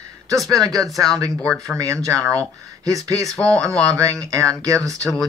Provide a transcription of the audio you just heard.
Just been a good sounding board for me in general. He's peaceful and loving and gives to